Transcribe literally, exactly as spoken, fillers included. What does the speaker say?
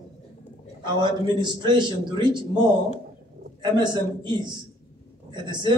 Our administration to reach more M S M Es at the same.